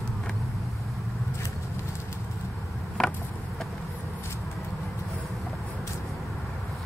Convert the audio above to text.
(no speech)